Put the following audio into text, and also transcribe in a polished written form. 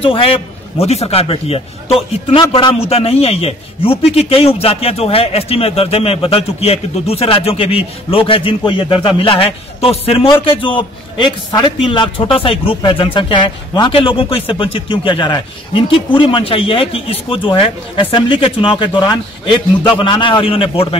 जो है मोदी सरकार बैठी है तो इतना बड़ा मुद्दा नहीं है ये। यूपी की कई उपजातियां जो है एसटी में दर्जे में बदल चुकी है, कि दूसरे राज्यों के भी लोग हैं जिनको ये दर्जा मिला है। तो सिरमौर के जो एक 3.5 लाख छोटा सा एक ग्रुप है, जनसंख्या है, वहां के लोगों को इससे वंचित क्यों किया जा रहा है? इनकी पूरी मंशा यह है कि इसको जो है असेंबली के चुनाव के दौरान एक मुद्दा बनाना है और इन्होंने वोट बैंक।